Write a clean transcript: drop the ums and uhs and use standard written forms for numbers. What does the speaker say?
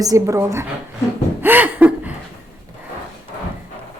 Зібрали.